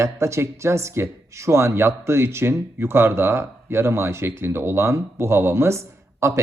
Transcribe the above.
Ayakta çekeceğiz ki şu an yattığı için yukarıda yarım ay şeklinde olan bu havamız.